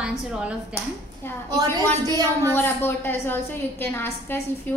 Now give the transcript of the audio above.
Answer all of them. Yeah. If you want to know more about us also, you can ask us. If you